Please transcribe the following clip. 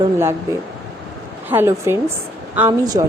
লাগবে। Hello friends, আমি জলি।